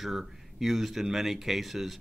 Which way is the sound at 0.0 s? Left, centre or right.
Centre.